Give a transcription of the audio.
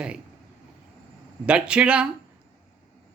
దక్షిణ.